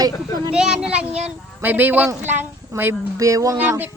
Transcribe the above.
Di ano lang yun. May baywang. Trip lang. May bewang. Lapit.